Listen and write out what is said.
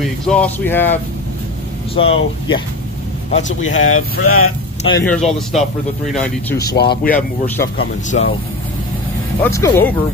Exhaust we have. So yeah, that's what we have for that. And here's all the stuff for the 392 swap. We have more stuff coming, so let's go over.